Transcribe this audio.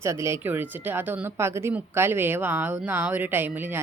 അതിലേക്ക് ഒഴിച്ചിട്ട് അതൊന്ന് പകുതി മുക്കാൽ വേവാവുന്ന ആ ഒരു ടൈമിൽ ഞാൻ.